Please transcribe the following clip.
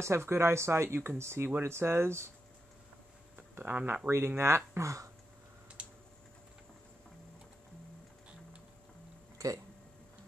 Have good eyesight, you can see what it says. But I'm not reading that. Okay.